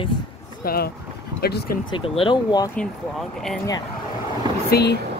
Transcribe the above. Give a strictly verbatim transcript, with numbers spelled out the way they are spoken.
So we're just gonna take a little walking vlog, and yeah, you see.